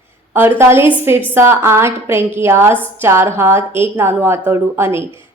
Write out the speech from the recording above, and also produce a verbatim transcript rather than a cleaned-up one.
અડતાલીસ ફેફસા, આઠ પેન્ક્રિયાસ, ચાર હાથ, એક નાનું આંતરડું અને